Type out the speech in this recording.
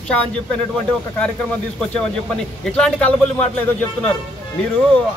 అని చెప్పినటువంటి ఒక కార్యక్రమం తీసుకొచ్చామని చెప్పని ఇట్లాంటి కళ్ళబొల్లి మాటలు ఏదో చెప్తున్నారు. మీరు.